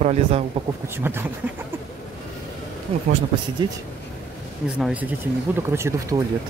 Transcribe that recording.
Брали за упаковку чемодана. Вот можно посидеть. Не знаю, сидеть я не буду. Короче, иду в туалет.